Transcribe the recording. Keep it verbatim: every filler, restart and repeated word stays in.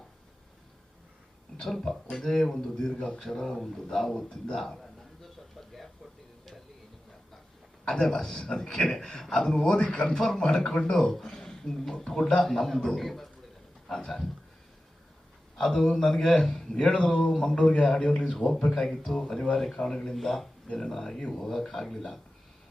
ಸ್ವಲ್ಪ ಒಂದೇ ಒಂದು ದೀರ್ಘಾಕ್ಷರ, ಒಂದು ದಾವತ್ತಿಂದ. ಅದೇ ಬಸ್, ಅದಕ್ಕೆ ಅದನ್ನು ಓದಿ ಕನ್ಫರ್ಮ್ ಮಾಡಿಕೊಂಡು ಕುಡ್ಲ ನಮ್ಮದು. ಹಾಂ ಸರ್, ಅದು ನನಗೆ ಹೇಳಿದ್ರು ಮಂಗಳೂರಿಗೆ ಆಡಿಯೋ ರಿಲೀಸ್ ಹೋಗಬೇಕಾಗಿತ್ತು, ಅನಿವಾರ್ಯ ಕಾರಣಗಳಿಂದ ಏನೇನೋ ಆಗಿ ಹೋಗೋಕ್ಕಾಗಲಿಲ್ಲ.